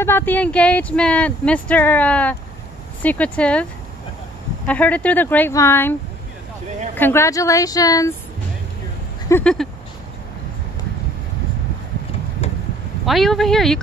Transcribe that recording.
About the engagement, Mr. Secretive. I heard it through the grapevine. Congratulations. Thank you. Why are you over here? You